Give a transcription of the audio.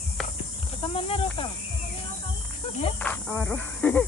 તો તમને રોકાવ.